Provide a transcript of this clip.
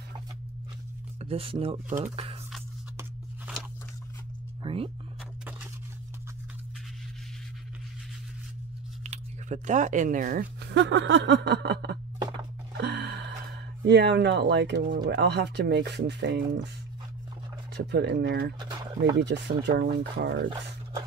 This notebook, right? You can put that in there. Yeah, I'm not liking one. I'll have to make some things to put in there. Maybe just some journaling cards.